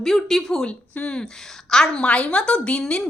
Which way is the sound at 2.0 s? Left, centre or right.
Left.